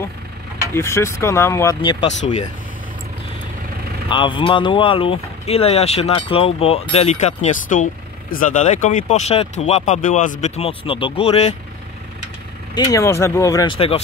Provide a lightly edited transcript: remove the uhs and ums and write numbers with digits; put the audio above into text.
I wszystko nam ładnie pasuje. A w manualu ile ja się naklął, bo delikatnie stół za daleko mi poszedł, łapa była zbyt mocno do góry i nie można było wręcz tego.